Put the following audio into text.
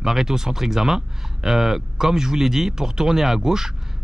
M'arrêter au centre examen. Comme je vous l'ai dit, pour tourner à gauche,